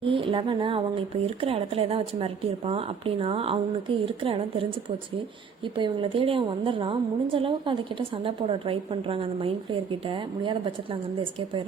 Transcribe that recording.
லெவனை அவங்க இப்போ இருக்கிற இடத்துல தான் வச்சு மிரட்டியிருப்பான். அப்படின்னா அவனுக்கு இருக்கிற இடம் தெரிஞ்சு போச்சு. இப்போ இவங்களை தேடி அவன் வந்துடுறான். முடிஞ்ச அளவுக்கு அதுக்கிட்ட சண்டை போட ட்ரை பண்ணுறாங்க அந்த மைண்ட் பிளேயர் கிட்ட. முடியாத பட்சத்தில் அங்கேருந்து எஸ்கேப் ஆயிடுறாங்க.